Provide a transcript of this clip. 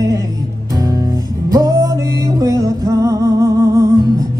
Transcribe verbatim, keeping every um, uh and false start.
Morning will come.